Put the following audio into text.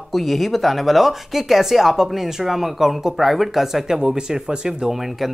आपको यही बताने वाला हूँ कि कैसे आप अपने इंस्टाग्राम अकाउंट को प्राइवेट कर सकते हैं, वो भी सिर्फ और सिर्फ 2 मिनट के अंदर।